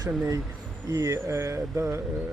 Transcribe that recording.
І до